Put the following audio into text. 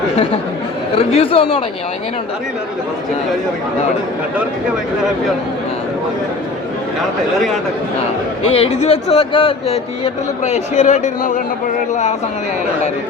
Reviews വന്നു തുടങ്ങിയോ? എങ്ങനെയുണ്ട്? അറിയില്ല, അറിയില്ല. ഫസ്റ്റ് കഴിഞ്ഞിറങ്ങി. ഇവിടെ കണ്ടവർക്കൊക്കെ ഭയങ്കര ഹാപ്പിയാണ്. കാണട്ടെ, എല്ലാവരും കാണട്ടെ. ഈ എഴുതി വെച്ചതൊക്കെ തിയേറ്ററിൽ പ്രേക്ഷകരുമായിട്ട് ഇരുന്ന് കണ്ടപ്പോഴുള്ള ആ സംഗതി എങ്ങനെ ഉണ്ടായിരുന്നു?